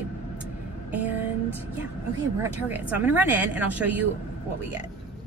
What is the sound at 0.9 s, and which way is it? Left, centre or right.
Speech, centre.